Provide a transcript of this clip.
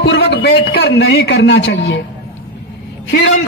पूर्वक बैठकर नहीं करना चाहिए। फिर हम।